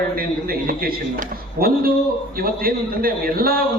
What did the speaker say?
ಏನಂತಂದ್ರೆ ಎಜುಕೇಶನ್ ಒಂದು. ಇವತ್ತೇನು ಅಂತಂದ್ರೆ ಎಲ್ಲ.